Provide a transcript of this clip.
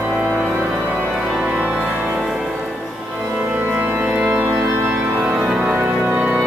(no speech)